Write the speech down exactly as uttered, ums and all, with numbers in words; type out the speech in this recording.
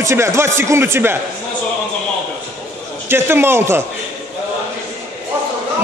У тебя, двадцать секунд у тебя. Getdim mount'a.